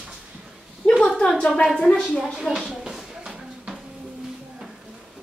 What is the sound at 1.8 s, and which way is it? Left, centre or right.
Speech, centre.